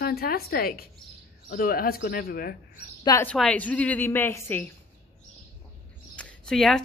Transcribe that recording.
Fantastic. Although it has gone everywhere. That's why it's really, really messy. So you have